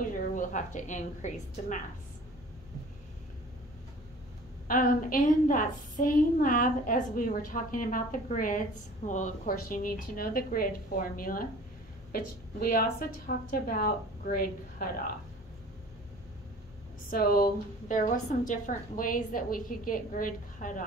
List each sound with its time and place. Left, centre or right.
0.0 s a woman's voice: left
4.6 s a woman's voice: left
17.1 s a woman's voice: left